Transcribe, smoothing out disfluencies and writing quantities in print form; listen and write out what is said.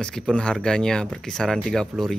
Meskipun harganya berkisaran 30.000.